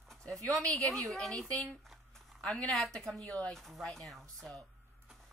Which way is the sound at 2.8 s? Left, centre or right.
Centre.